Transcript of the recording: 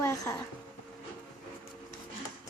ค่ะ